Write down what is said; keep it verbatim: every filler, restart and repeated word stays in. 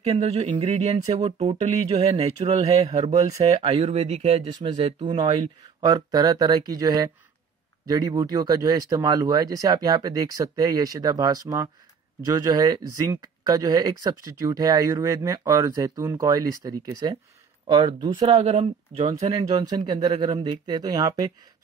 के अंदर जो इंग्रेडिएंट्स है वो टोटली जो है नेचुरल है, हर्बल्स है, आयुर्वेदिक है, जिसमें जैतून ऑयल और तरह तरह की जो है जड़ी बूटियों का जो है इस्तेमाल हुआ है। जैसे आप यहाँ पे देख सकते हैं यशिदा भास्मा जो जो है जिंक का जो है एक सब्सटीट्यूट है आयुर्वेद में, और जैतून का ऑयल इस तरीके से। और दूसरा अगर हम जॉनसन एंड जॉनसन के अंदर अगर हम देखते हैं तो यहाँ पे।